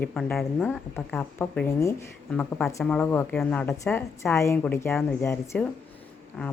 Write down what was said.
ഇരിപ്പുണ്ടായിരുന്നു. അപ്പോൾ കപ്പ പുഴുങ്ങി നമുക്ക് പച്ചമുളകുമൊക്കെ ഒന്ന് ഉടച്ച് ചായയും കുടിക്കാമെന്ന് വിചാരിച്ചു.